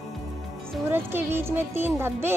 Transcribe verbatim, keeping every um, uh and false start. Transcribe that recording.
सूरज के बीच में तीन धब्बे।